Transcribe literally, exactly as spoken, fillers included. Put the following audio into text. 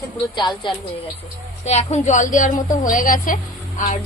পুরো চাল চাল হয়ে গেছে। তো এখন জল দেওয়ার মতো হয়ে গেছে। আর।